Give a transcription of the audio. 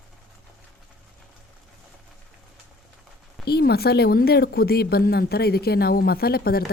ಈ ಮಸಾಲೆ ಒಂದೆರಡು ಕುದಿ ಬಂದ ನಂತರ ಇದಕ್ಕೆ ನಾವು ಮಸಾಲೆ ಪದಾರ್ಥ.